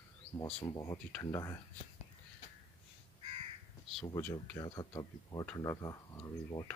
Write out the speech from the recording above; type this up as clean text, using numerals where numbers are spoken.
मौसम बहुत ही ठंडा है। सुबह जब गया था तब भी बहुत ठंडा था और अभी बहुत।